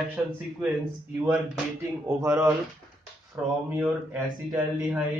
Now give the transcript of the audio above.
Reaction sequence you are getting overall from your acetaldehyde.